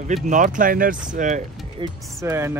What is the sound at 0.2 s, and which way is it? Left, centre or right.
Speech, right.